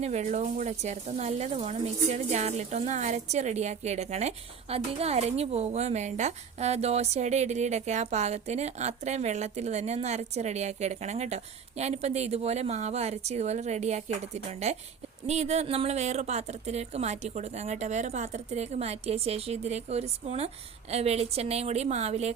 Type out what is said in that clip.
വെള്ളവും കൂടെ ചേർത്ത് നല്ലതുപോലെ മിക്സിയുടെ ജാറിലിട്ടൊന്ന് അരച്ച് റെഡിയാക്കി എടുക്കണേ. അധികം അരഞ്ഞു പോവുകയും വേണ്ട. ദോശയുടെ ഇഡലിയുടെ ഒക്കെ ആ പാകത്തിന് അത്രയും വെള്ളത്തിൽ തന്നെ ഒന്ന് അരച്ച് റെഡിയാക്കി എടുക്കണം കേട്ടോ. ഞാനിപ്പം ഇതുപോലെ മാവ് അരച്ച് ഇതുപോലെ റെഡിയാക്കി എടുത്തിട്ടുണ്ട്. ഇനി ഇത് നമ്മൾ വേറൊരു പാത്രത്തിലേക്ക് മാറ്റി കൊടുക്കാം കേട്ടോ. വേറെ പാത്രത്തിലേക്ക് മാറ്റിയ ശേഷം ഇതിലേക്ക് ഒരു സ്പൂണ് വെളിച്ചെണ്ണയും കൂടി മാവിലേക്ക്